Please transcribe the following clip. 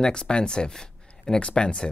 Inexpensive. Inexpensive.